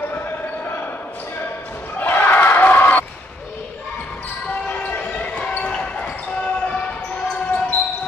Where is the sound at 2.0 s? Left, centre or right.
Left.